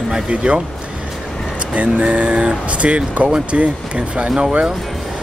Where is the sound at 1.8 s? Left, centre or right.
Right.